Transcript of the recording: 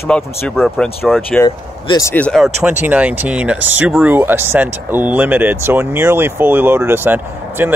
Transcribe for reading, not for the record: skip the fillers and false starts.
From Subaru Prince George here. This is our 2019 Subaru Ascent Limited, so a nearly fully loaded Ascent. It's in the